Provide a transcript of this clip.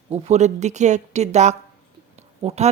উপরের দিকে একটি দাগ।